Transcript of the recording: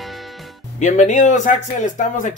Bienvenidos, Axel, estamos aquí.